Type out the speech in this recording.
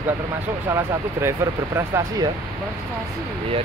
Juga termasuk salah satu driver berprestasi ya. Prestasi. Iya.